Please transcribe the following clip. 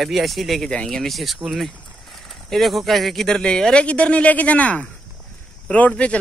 अभी ऐसे ही लेके जाएंगे हम इसे स्कूल में। ये देखो कैसे किधर ले, अरे किधर नहीं लेके जाना, रोड पे चल।